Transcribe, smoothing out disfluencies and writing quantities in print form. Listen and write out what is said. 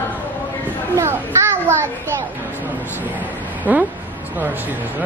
No, I want that. It's not her seat. Hmm? It's not her seat, is it?